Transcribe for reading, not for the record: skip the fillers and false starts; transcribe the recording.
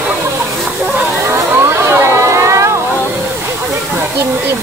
กินอิ่ม